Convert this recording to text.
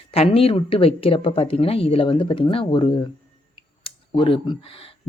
தண்ணீர் விட்டு வைக்கிறப்ப பார்த்திங்கன்னா இதில் வந்து பார்த்திங்கன்னா ஒரு ஒரு.